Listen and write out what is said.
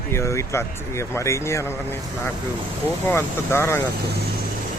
ఇట్లా మరి ఏం చేయాలి మరి? నాకు కోపం అంత దారుణంగా వస్తుంది.